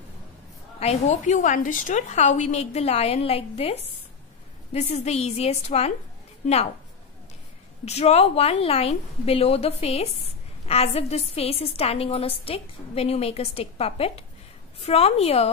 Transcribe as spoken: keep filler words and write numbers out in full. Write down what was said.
I hope you understood how we make the lion like this. This is the easiest one. Now, draw one line below the face as if this face is standing on a stick when you make a stick puppet. From here,